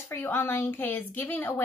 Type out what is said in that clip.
For You Online UK is giving away